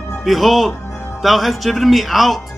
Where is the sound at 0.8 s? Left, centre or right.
Left.